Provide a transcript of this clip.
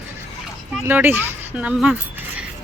ನೋಡಿ ನಮ್ಮ.